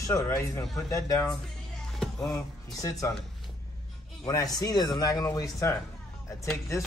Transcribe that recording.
Showed, right? He's gonna put that down. Boom, he sits on it. When I see this, I'm not gonna waste time. I take this.